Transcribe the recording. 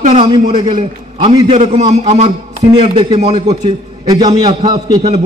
আপনারা আমি মরে গেলে আমি যেরকম আমার সিনিয়রদেরকে মনে করছি, এই যে আমি আজকে এখানে।